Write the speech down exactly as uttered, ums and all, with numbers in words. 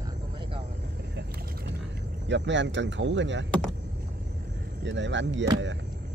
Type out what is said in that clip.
Có mấy con. Gặp mấy anh cần thủ cả nhà. Giờ này mấy anh về rồi.